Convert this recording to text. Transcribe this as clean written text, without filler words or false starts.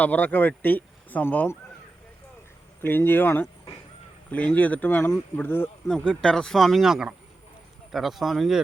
റബ്ബറൊക്കെ വെട്ടി സംഭവം ക്ലീൻ ചെയ്യുവാണ്. ക്ലീൻ ചെയ്തിട്ട് വേണം ഇവിടുത്തെ നമുക്ക് ടെറസ് ഫാമിംഗ് ആക്കണം. Terrace farming.